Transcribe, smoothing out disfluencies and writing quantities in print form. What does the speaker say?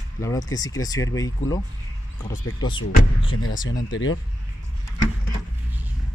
La verdad que sí creció el vehículo con respecto a su generación anterior.